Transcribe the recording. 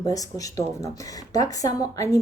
Безкоштовно. Так само.